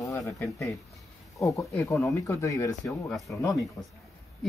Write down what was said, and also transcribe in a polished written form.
De repente, o económicos de diversión o gastronómicos.